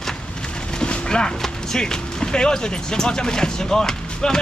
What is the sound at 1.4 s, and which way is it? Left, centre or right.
Speech, centre.